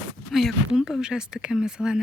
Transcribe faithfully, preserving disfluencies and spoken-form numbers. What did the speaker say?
Моя клумба вже з такими зеленими.